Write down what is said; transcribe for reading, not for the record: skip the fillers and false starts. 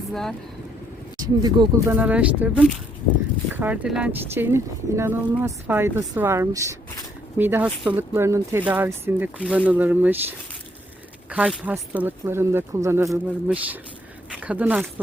Güzel. Şimdi Google'dan araştırdım. Kardelen çiçeğinin inanılmaz faydası varmış. Mide hastalıklarının tedavisinde kullanılırmış. Kalp hastalıklarında kullanılırmış. Kadın hastalıklarında.